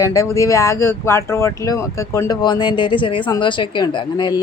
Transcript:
പുതിയ bag water ബോട്ടിലും ഒക്കെ കൊണ്ടുപോകുന്നതിന്റെ ഒരു ചെറിയ സന്തോഷമൊക്കെ ഉണ്ട്. അങ്ങനെ.